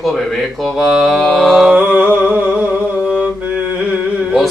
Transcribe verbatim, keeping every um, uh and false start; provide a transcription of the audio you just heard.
Векове векова. Амин.